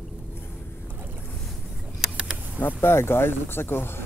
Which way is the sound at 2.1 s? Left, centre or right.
Centre.